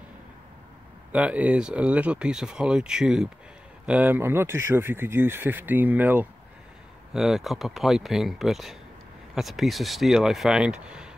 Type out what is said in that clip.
That is a little piece of hollow tube. I'm not too sure if you could use 15mm copper piping, but that's a piece of steel I found.